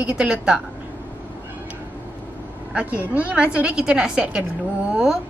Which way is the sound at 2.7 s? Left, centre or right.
Centre.